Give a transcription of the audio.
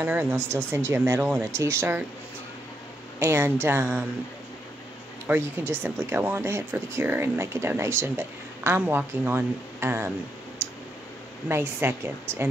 And they'll still send you a medal and a t-shirt. And, or you can just simply go on to Head for the Cure and make a donation. But I'm walking on May 2nd, and